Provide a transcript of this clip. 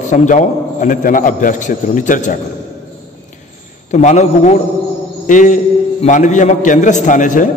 સમજાવો અને તેના અભ્યાસ ક્ષેત્રોની ચર્ચા કરો. તો માનવ ભૂગોળ એ માનવીયમાં કેન્દ્ર સ્થાને છે.